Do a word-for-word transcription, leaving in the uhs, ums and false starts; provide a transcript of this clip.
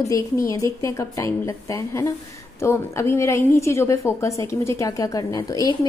देखनी है, देखते हैं कब टाइम लगता है, है ना। तो अभी मेरा इन्हीं चीज़ों पे फोकस है कि मुझे क्या क्या करना है। तो एक।